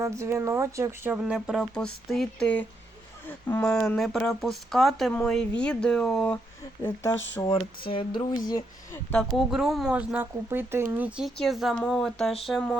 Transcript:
На дзвіночок, щоб не пропускати мої відео та шорти. Друзі, таку гру можна купити не тільки замовити, а ще можна.